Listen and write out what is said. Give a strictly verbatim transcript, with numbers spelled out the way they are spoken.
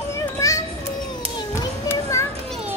Mommy, mommy.